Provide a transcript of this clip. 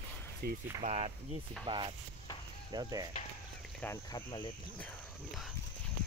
40 บาท 20 บาท แล้วแต่การคัดเมล็ดนะ